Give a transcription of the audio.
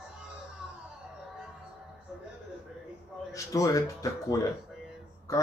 Что это такое?